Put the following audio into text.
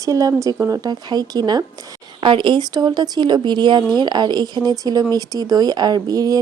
ছিলাম যে কোনোটা খাই কিনা। আর এই স্টলটা ছিল বিরিয়ানির, আর এখানে ছিল মিষ্টি দই আর বিরিয়ানি।